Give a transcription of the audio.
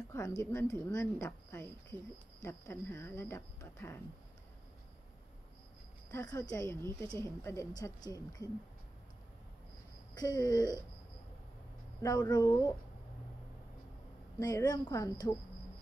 ความยึดมั่นถือมั่นดับไปคือดับตัณหาและดับอุปาทาน ถ้าเข้าใจอย่างนี้ก็จะเห็นประเด็นชัดเจนขึ้น คือ เรารู้ ในเรื่องความทุกข์